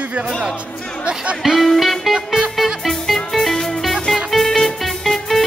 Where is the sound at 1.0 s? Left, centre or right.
Right.